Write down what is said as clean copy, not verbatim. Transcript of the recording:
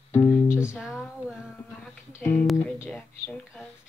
Just how well I can take rejection, 'cause.